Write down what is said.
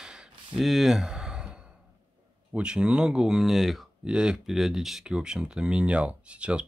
И очень много у меня их. Я их периодически, в общем-то, менял. Сейчас